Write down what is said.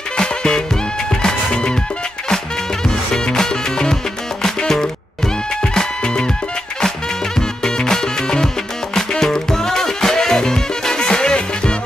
(no speech)